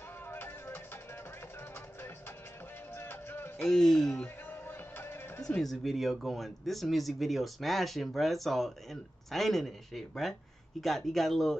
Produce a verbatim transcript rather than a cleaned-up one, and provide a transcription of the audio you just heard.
Hey, this music video going. This music video smashing, bruh. It's all entertaining and shit, bruh. He got, he got a little.